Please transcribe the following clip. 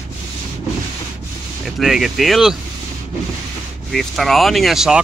Ett läge till. Viftar aningen.